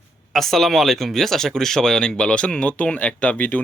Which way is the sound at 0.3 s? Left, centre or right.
Centre.